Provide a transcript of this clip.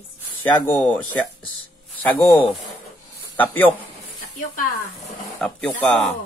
Sago, sago, tapioc. Tapioca. Tapioca.